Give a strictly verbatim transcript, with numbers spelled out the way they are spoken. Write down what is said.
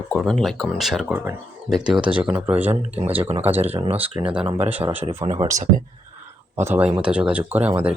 করবেন, like, comment, share করবেন। ব্যক্তিগত যে কোনো প্রয়োজন কিংবা যে কোনো কাজের জন্য স্ক্রিনে দেওয়া নম্বরে সরাসরি ফোনে, হোয়াটসঅ্যাপে অথবা ইমোতে যোগাযোগ করে আমাদের।